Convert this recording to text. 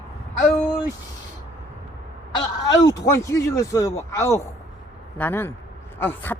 아유, 씨. 아유, 도관 찢어지겠어, 여보. 아유. 나는 아.